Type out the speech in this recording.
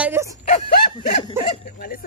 Like this.